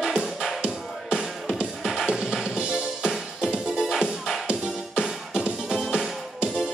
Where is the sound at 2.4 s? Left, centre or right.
Centre.